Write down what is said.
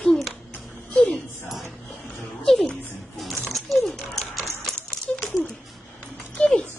Finger. Get it. Get it. Get it. Get the finger. Get it.